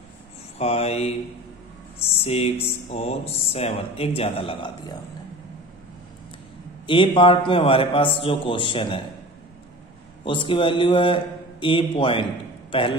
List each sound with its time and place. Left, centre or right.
0.6 s speech: left
6.9 s speech: left
10.2 s speech: left